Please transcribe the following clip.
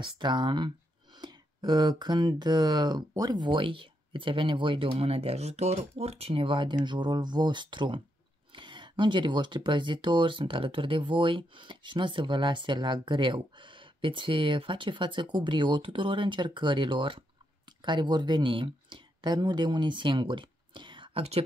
Asta, când ori voi veți avea nevoie de o mână de ajutor, ori cineva din jurul vostru. Îngerii voștri păzitori sunt alături de voi și nu o să vă lase la greu. Veți face față cu brio tuturor încercărilor care vor veni, dar nu de unii singuri.